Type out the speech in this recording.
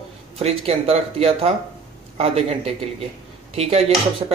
Fridge के अंदर रख दिया था आधे घंटे के लिए, ठीक है। ये सबसे पहले।